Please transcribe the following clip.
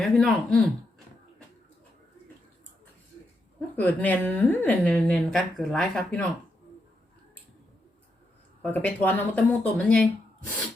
พี่น้อง มันเกิดแน่นแน่นแน่นแน่นกันเกิดหลายครับพี่น้อง ข้อยก็ไปถอนเอาตะมูต้นมันใหญ่